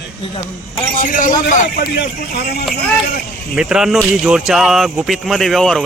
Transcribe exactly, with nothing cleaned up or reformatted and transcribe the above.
मित्रांनो, ही जोडच्या गुपितमध्ये व्यवहार.